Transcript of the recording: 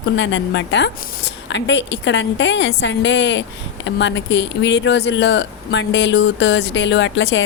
అనమాట. అంటే ఇక్కడంటే సండే మనకి విడి రోజుల్లో మండేలు థర్స్డేలు అట్లా.